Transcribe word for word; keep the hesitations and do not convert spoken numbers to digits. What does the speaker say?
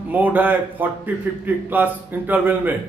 Mode है forty fifty class interval में।